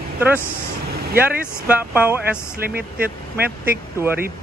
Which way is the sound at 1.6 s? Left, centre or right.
Centre.